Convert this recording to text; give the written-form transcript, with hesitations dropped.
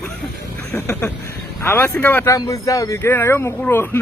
Abasinga batambuzaawo bigere, naye omukulu ono.